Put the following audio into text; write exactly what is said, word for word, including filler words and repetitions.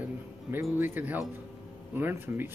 And maybe we can help learn from each.